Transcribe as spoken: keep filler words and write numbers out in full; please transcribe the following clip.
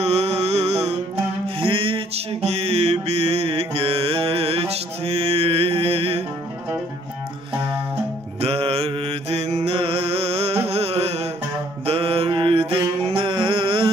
Hiç gibi geçti. Derdin ne, derdin ne?